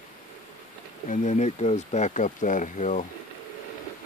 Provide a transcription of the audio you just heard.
And then it goes back up that hill.